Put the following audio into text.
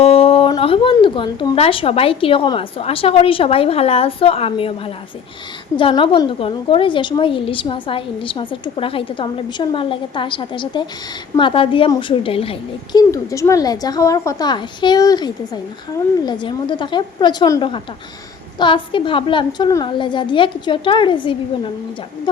বন্ধুগণ, তোমরা সবাই কীরকম আছো? আশা করি সবাই ভালো আছো, আমিও ভালো আছি। জানো বন্ধুগণ, ঘরে যে সময় ইলিশ মাছ হয়, ইলিশ মাছের টুকরা খাইতে তো আমরা ভীষণ ভালো লাগে, তার সাথে সাথে মাথা দিয়ে মুসুর ডাল খাইলে। কিন্তু যে সময় লেজা খাওয়ার কথা হয়, সেও খাইতে চাই না, কারণ লেজের মধ্যে থাকে প্রচণ্ড কাঁটা। তো আজকে ভাবলাম চলো না লেজা দিয়ে কিছু একটা রেসিপি বানানো যাক।